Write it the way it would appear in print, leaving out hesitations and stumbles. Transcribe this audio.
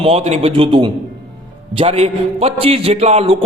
મોત નીપજ્યું હતું, જ્યારે 25 જેટલા લોકો.